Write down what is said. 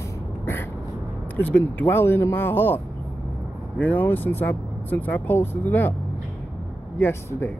It's been dwelling in my heart, you know, since I posted it up yesterday.